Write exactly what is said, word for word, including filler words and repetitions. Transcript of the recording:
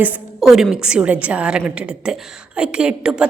ഒരു മിക്സിയുടെ ജാറങ്ങോട്ടെടുത്ത് അതിക്ക് എട്ട്.